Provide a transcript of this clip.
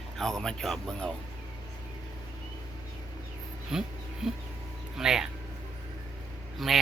เฮาก็มาจอบเบิ่งเอา หึ หึ ทำไรอะ ทำไร